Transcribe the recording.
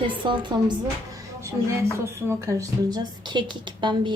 Salatamızı şimdi sosunu karıştıracağız. Kekik ben bir